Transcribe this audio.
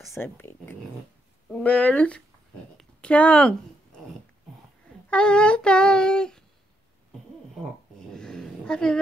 So big. Kyung. Happy birthday. Happy.